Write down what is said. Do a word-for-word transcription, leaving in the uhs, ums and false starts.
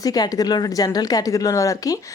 కేటగిరీలో ఉన్నటువంటి జనరల్ కేటగిరీలో ఉన్న వారికి.